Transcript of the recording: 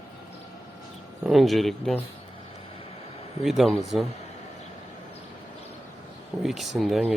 Öncelikle vidamızı bu ikisinden.